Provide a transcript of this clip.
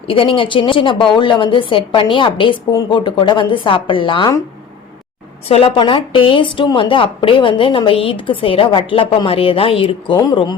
இதை நீங்கள் சின்ன சின்ன பவுலில் வந்து செட் பண்ணி அப்படியே ஸ்பூன் போட்டு கூட வந்து சாப்பிட்லாம். சொல்லப்போனால் டேஸ்ட்டும் வந்து அப்படியே வந்து நம்ம ஈத்க்கு செய்கிற வட்டலப்பம் மாதிரியே தான் இருக்கும். ரொம்ப